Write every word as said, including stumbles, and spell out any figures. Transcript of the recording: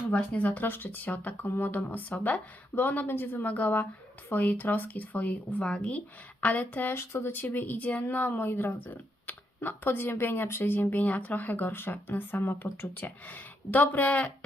Właśnie zatroszczyć się o taką młodą osobę, bo ona będzie wymagała Twojej troski, Twojej uwagi, ale też co do Ciebie idzie, no moi drodzy, no podziębienia, przeziębienia, trochę gorsze na samopoczucie. Dobre.